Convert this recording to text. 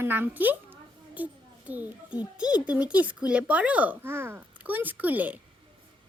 নাম কি? তিতি। তিতি, তুমি কি স্কুলে পড়ো? হ্যাঁ। কোন স্কুলে?